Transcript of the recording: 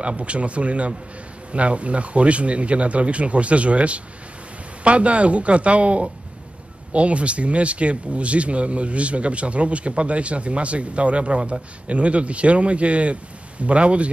Αποξενωθούν ή να χωρίσουν και να τραβήξουν χωριστές ζωές. Πάντα εγώ κρατάω όμορφες στιγμές και που ζεις με κάποιους ανθρώπους και πάντα έχεις να θυμάσαι τα ωραία πράγματα. Εννοείται ότι χαίρομαι και μπράβο της.